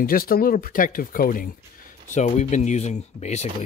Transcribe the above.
Just a little protective coating. So we've been using basically